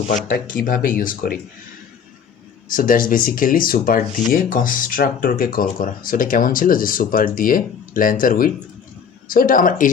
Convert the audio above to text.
সুপারটা কিভাবে ইউজ করি। So that's basically super দিয়ে কনস্ট্রাক্টরকে কল করা। সো এটা কেমন ছিল যে সুপার দিয়ে লেন্থ আর উইডথ। সো এটা আমার।